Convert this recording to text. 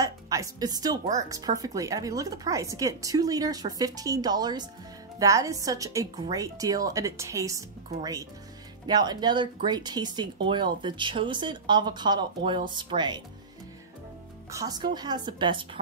It still works perfectly. I mean, look at the price. Again, 2 liters for $15. That is such a great deal, and it tastes great. Now, another great tasting oil, the Chosen Avocado Oil Spray. Costco has the best